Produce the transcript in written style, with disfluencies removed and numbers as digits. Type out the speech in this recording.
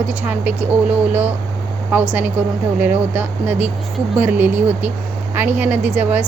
छानपैकी ओलं ओलं पावसाने करून ठेवलेलं होतं. नदी खूप भरलेली होती आणि ह्या नदीजवळ.